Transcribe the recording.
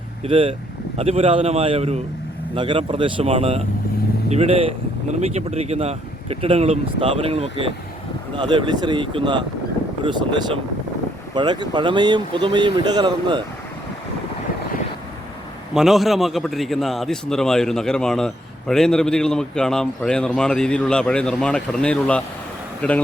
ഇത് അതിപുരാതനമായ ഒരു നഗരപ്രദേശമാണ്. ഇവിടെ നിർമ്മിക്കപ്പെട്ടിരിക്കുന്ന കെട്ടിടങ്ങളും സ്ഥാപനങ്ങളുമൊക്കെ അത് വിളിച്ചറിയിക്കുന്ന ഒരു സന്ദേശം, പഴമയും പുതുമയും ഇടകലർന്ന് മനോഹരമാക്കപ്പെട്ടിരിക്കുന്ന അതിസുന്ദരമായൊരു നഗരമാണ്. പഴയ നിർമ്മിതികൾ നമുക്ക് കാണാം. പഴയ നിർമ്മാണ രീതിയിലുള്ള, പഴയ നിർമ്മാണ ഘടനയിലുള്ള കെട്ടിടങ്ങൾ.